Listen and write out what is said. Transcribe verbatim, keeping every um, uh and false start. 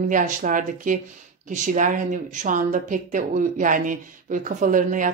Yaşlardaki kişiler hani şu anda pek de yani böyle kafalarına.